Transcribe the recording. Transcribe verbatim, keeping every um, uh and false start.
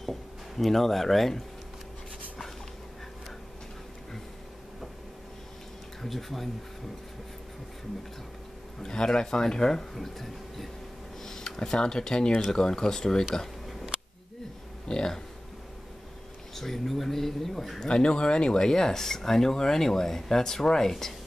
You know that, right? How'd you find from, from, from up top? On a How did I find her? On a ten, yeah. I found her ten years ago in Costa Rica. You did? Yeah. So you knew her anyway, right? I knew her anyway, yes. I knew her anyway. That's right.